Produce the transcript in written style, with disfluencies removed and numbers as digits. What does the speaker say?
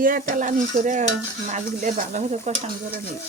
তেলানি করে মাছগুলো ভালো করে কষান করে নিই।